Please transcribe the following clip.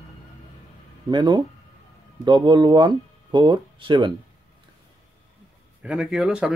Menu 1147। এখানে কি হলো?